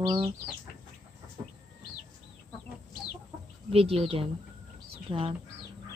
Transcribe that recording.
Will video them. So that.